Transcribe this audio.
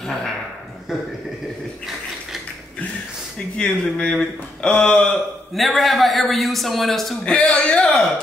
He kills it, baby. Never have I ever used someone else's toothbrush. Hell yeah.